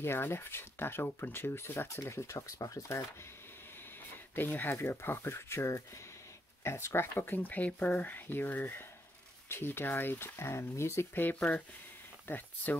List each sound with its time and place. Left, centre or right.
0.0 s speech: left
4.4 s speech: left
11.3 s speech: centre